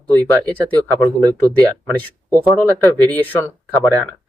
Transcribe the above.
দই বা এ জাতীয় খাবারগুলো একটু দেওয়ার, মানে ওভারঅল একটা ভেরিয়েশন খাবারে আনা।